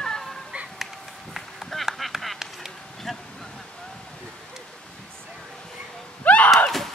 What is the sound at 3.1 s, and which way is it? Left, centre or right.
Insect, centre.